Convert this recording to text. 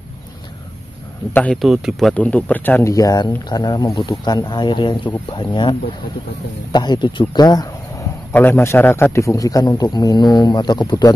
Entah itu dibuat untuk percandian karena membutuhkan air yang cukup banyak, entah itu juga oleh masyarakat difungsikan untuk minum atau kebutuhan.